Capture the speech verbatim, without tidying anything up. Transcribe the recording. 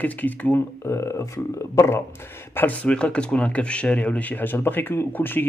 كي تكون آه، برا، بحال السويقه كتكون هكا في الشارع ولا شي حاجة. الباقي كلشي.